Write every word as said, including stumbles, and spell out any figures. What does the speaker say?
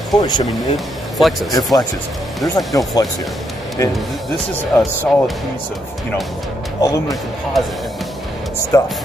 Push, I mean, it flexes. It flexes. There's like no flex here. It, mm-hmm. This is a solid piece of, you know, aluminum composite and stuff.